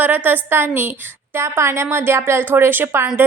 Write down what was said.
करत असताना त्या पाण्यामध्ये आपल्याला थोडेसे पांढरे.